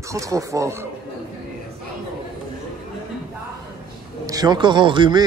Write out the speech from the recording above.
Trop trop fort. Je suis encore enrhumé.